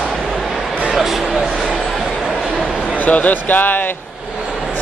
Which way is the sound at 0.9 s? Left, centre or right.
Centre.